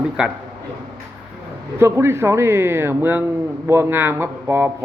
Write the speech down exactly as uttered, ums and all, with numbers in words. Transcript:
พิกัด ส่วนคู่ที่สองนี่เมืองบัวงามครับปอพ.